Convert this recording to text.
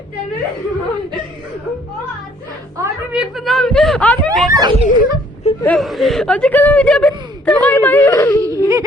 Abi büyüksün abi. Abi büyüksün. Hoşçakalın, video bitti. Bay bay.